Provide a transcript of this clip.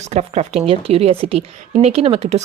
Craft crafting your curiosity. இன்றைக்கி நம்ம கிட்டூஸ்.